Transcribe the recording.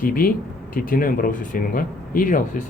db dt는 뭐라고 쓸 수 있는 거야? 1이라고 쓸 수.